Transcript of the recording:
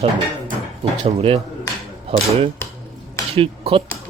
녹차물에 밥을 실컷.